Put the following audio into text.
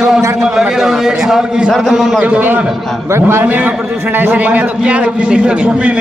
दर्द में मर्द होना पड़ा। दर्द में मर्द। भाई पार्टी में प्रदूषण ऐसे रहेंगे तो क्या देखेंगे।